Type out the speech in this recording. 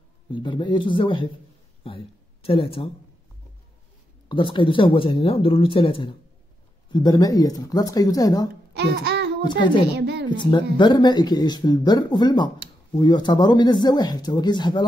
البرمائيات والزواحف. هاي 3، تقدر تقيدو حتى هو ثاني هنا، نديرو له 3 هنا في البرمائيات، تقدر تقيدو حتى هنا. هو برمائي. كيتسمى برمائي، كيعيش في البر وفي الماء ويعتبر من الزواحف، حتى هو كيزحف على.